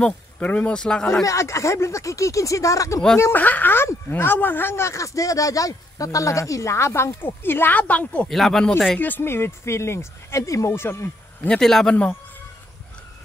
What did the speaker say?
Mo. Pero may mga slaka lang. Pero may ag-high blood nakikikin si darak. Ngem haan. Awan haan nga kasdiay daydiay. Ta talaga ilabang ko. Ilabang ko. Ilaban mo, tay. Excuse me, with feelings and emotion. Ania ti ilaban mo?